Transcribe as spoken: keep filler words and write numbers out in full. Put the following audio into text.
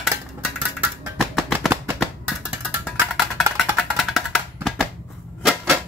(no speech)